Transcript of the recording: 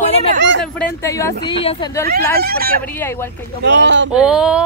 Solo me puse enfrente yo así y encendió el flash porque brilla igual que yo. No, oh.